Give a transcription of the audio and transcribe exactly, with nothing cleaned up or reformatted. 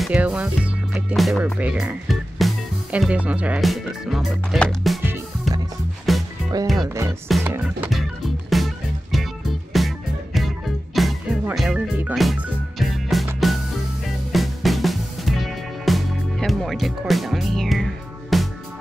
The other ones, I think they were bigger. And these ones are actually small, but they're cheap, guys. Or they have this too. They have more L E D lights. Have more decor down here.